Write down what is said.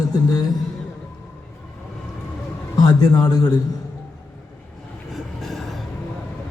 ആദ്യ നാളുകളിൽ.